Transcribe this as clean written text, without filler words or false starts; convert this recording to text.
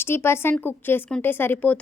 60% cook చేసుకుంటే సరిపోతుంది.